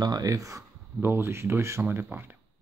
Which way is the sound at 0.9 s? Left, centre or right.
Right.